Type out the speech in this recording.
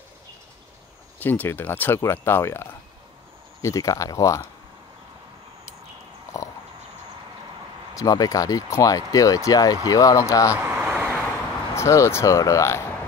进前就共错过来斗呀，一直共矮化。哦，这马欲共你看会著的，遮的叶仔拢共错错落来。